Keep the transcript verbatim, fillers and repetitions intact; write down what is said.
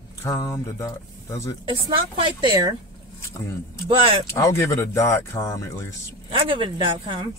Com, the dot, does it? It's not quite there, Mm. but I'll give it a dot com at least. I'll give it a dot com.